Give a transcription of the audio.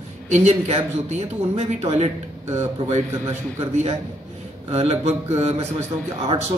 Engine cabs होती हैं, तो उनमें भी टॉयलेट प्रोवाइड करना शुरू कर दिया है। लगभग मैं समझता हूँ कि 800।